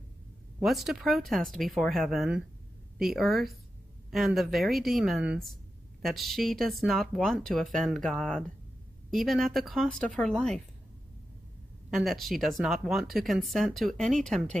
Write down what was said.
was to protest before heaven, the earth, and the very demons that she does not want to offend God, even at the cost of her life, and that she does not want to consent to any temptation.